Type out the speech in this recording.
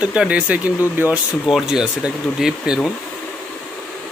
প্রত্যেকটা ড্রেসে কিন্তু ভিউয়ার্স গর্জিয়াস। এটা কিন্তু ডিপ মেরুন।